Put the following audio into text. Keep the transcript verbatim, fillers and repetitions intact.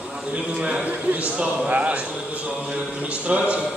Керівними містами обласної державної адміністрації.